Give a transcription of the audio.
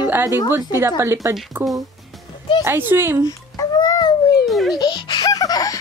Yung animal, pinapalipad ko. I swim.